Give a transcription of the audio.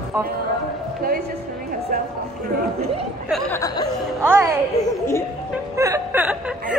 Chloe's just filming herself. Oi!